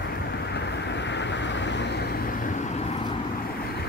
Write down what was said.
(no speech)